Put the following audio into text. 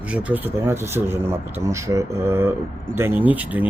Вже просто, понимаете, сил вже нема, тому що день і ніч, день.